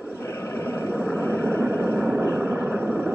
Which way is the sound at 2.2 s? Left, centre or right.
Right.